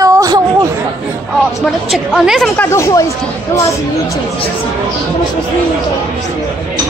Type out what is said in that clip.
Ček, a ne znam kad ovo dolazi jučer. Samo smo snimili to.